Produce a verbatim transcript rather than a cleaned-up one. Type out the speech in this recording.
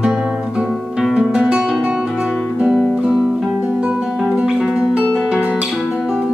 (no speech)